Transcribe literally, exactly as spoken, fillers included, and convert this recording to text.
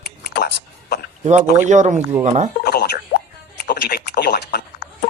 Collapse. Button. ಇವಾಗ OYO ರೂಮ್ಗೆ ಹೋಗೋಣ. Coco Launcher. Open G P. Oyo Light. Un.